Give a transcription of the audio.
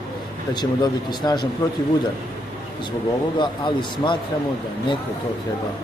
Da ćemo dobiti snažan protivudar zbog ovoga, ali smatramo da neko to treba.